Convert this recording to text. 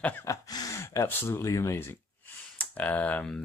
Absolutely amazing.